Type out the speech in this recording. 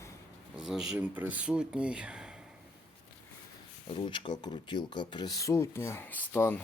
Зажим присутній. Ручка крутілка присутня. Стан.